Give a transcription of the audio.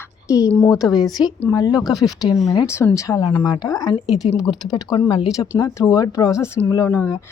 ఈ మూత వేసి మళ్ళీ ఒక 15 మినిట్స్ ఉంచాలన్నమాట. అండ్ ఇది గుర్తుపెట్టుకొని మళ్ళీ చెప్తున్నా, through out process సిమ్లోనే.